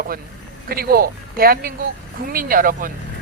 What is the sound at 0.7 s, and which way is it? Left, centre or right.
Speech, right.